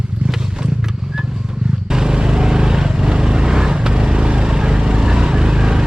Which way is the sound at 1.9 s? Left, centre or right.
Right.